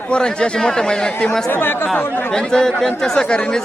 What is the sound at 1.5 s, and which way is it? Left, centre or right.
Speech, left.